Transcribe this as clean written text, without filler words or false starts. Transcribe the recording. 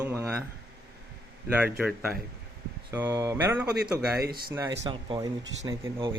Mga larger type. So, meron ako dito guys na isang coin which is 1908.